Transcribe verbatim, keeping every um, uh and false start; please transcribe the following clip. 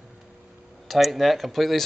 Tighten that completely.